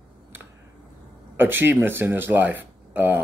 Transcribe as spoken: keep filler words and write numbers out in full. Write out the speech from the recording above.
Achievements in his life. Uh,